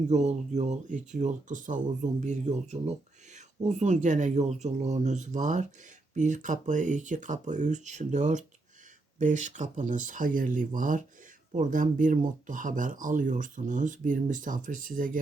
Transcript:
Yol, yol, iki yol, kısa uzun bir yolculuk. Uzun gene yolculuğunuz var. Bir kapı, iki kapı, üç, dört, beş kapınız hayırlı var. Buradan bir mutlu haber alıyorsunuz. Bir misafir size.